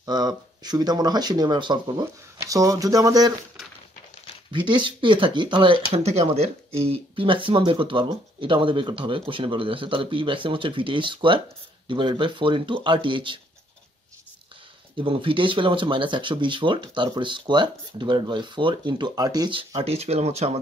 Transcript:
সুবিধা মনে হয় সেই নিয়মে আমরা সলভ করবো। সো যদি আমাদের ভিটিএইচ পেয়ে থাকি, তাহলে এখান থেকে আমাদের এই পি ম্যাক্সিমাম বের করতে পারবো। এটা আমাদের বের করতে হবে, কোশ্চেনে বলে দেওয়া আছে। তাহলে পি ম্যাক্সিমাম হচ্ছে VTH square divided by 4 into RTH, এবং ভিটিএইচ পেলাম হচ্ছে -120 ভোল্ট, তারপরে square divided by 4 into RTH। RTH পেলাম হচ্ছে আমাদের।